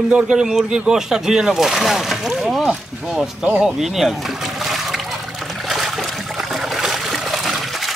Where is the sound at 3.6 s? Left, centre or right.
Centre.